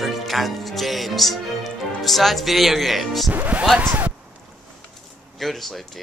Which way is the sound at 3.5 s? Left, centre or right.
Right.